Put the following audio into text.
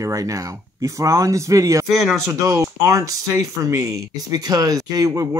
Right now. Before I end this video, fan arts or those aren't safe for me. It's because